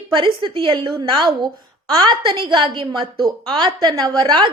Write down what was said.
ಪರಿಸ್ಥಿತಿಯಲ್ಲೂ ನಾವು ಆತನಿಗಾಗಿ ಮತ್ತು ಆತನವರಾಗಿ.